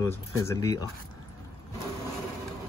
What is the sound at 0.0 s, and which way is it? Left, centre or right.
Speech, centre.